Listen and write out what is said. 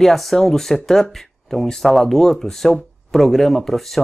Criação do setup, então um instalador para o seu programa profissional.